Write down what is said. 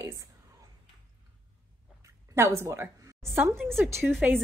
That was water. Some things are two phases.